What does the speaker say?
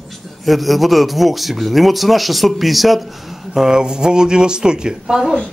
Это, вот этот Вокси, блин. Его цена 650 во Владивостоке.